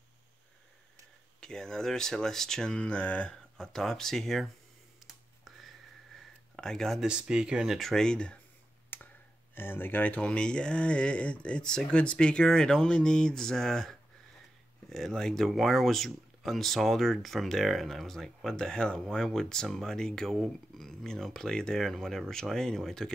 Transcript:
Okay, another Celestion Autopsy here. I got this speaker in a trade, and the guy told me, yeah, it's a good speaker. It only needs, like the wire was unsoldered from there, and I was like, what the hell? Why would somebody go, you know, play there and whatever? So I anyway took